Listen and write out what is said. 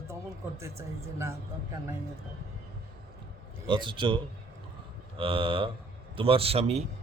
দমন করতে চাই যে না, দরকার নাই এত। অথচ তোমার স্বামী।